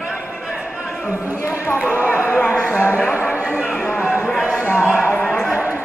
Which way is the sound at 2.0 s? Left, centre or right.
Right.